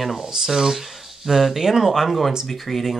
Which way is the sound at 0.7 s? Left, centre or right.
Centre.